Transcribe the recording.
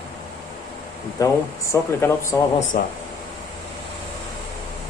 Então, só clicar na opção avançar.